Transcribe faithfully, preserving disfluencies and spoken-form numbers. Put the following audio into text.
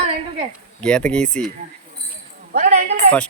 గీత గీసి ఫస్ట్.